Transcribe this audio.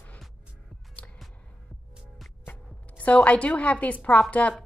So I do have these propped up.